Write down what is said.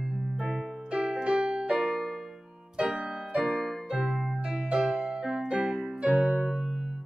(no speech)